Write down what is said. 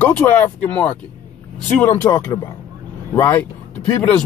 Go to an African market. See what I'm talking about, right? The people that's